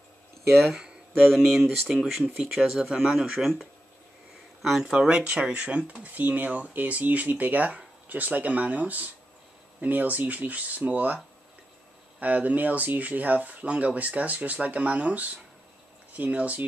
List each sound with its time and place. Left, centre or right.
1.5 s speech: centre
4.9 s speech: right
12.2 s speech: right